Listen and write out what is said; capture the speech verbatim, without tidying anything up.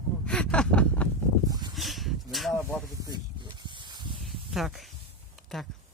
Не треба багато підписчиків. Так, так.